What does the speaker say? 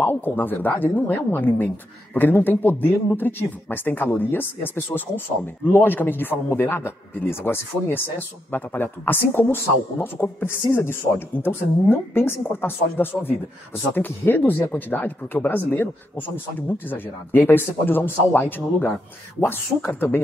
Álcool, na verdade, ele não é um alimento, porque ele não tem poder nutritivo, mas tem calorias e as pessoas consomem. Logicamente, de forma moderada, beleza. Agora, se for em excesso, vai atrapalhar tudo. Assim como o sal, o nosso corpo precisa de sódio, então você não pensa em cortar sódio da sua vida. Você só tem que reduzir a quantidade, porque o brasileiro consome sódio muito exagerado. E aí, para isso, você pode usar um sal light no lugar. O açúcar também.